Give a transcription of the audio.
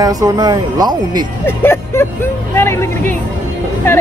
Dinosaur name? Long Neck. Now they looking again.